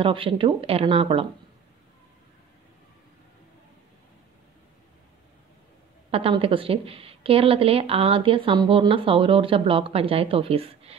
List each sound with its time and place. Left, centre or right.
0.0 s a woman's voice: right
6.0 s a woman's voice: right